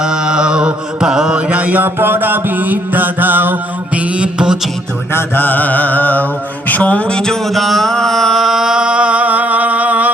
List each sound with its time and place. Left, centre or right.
0.0 s mantra: centre
1.8 s mantra: right
4.1 s music: centre
5.1 s mantra: left
6.7 s a sound: left; by 10.1 s right